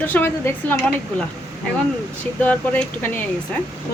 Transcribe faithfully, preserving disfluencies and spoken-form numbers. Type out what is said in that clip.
সময় তো দেখছিলাম অনেকগুলা, এখন সিদ্ধ হওয়ার পরে একটুখানি হয়ে গেছে।